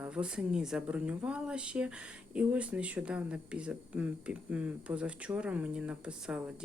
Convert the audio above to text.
Восені забронювала ще. І ось нещодавно, позавчора, мені написала.